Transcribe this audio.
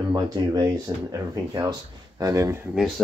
My duvets and everything else. And then Miss.